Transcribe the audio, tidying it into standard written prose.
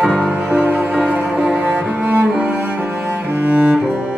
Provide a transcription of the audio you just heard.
(no speech)